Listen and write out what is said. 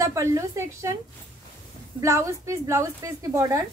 Pallu section, blouse piece, blouse piece की border.